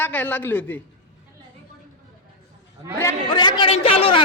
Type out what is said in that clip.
टाकायला लागले होते. रेकॉर्डिंग चालू राहणार.